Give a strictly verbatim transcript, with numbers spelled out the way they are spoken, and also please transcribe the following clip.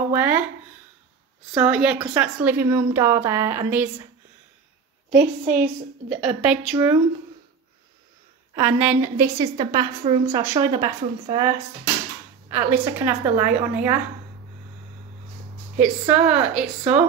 Doorway. So yeah, because that's the living room door there, and these, this is a bedroom, and then this is the bathroom. So I'll show you the bathroom first. At least I can have the light on here. It's so, it's so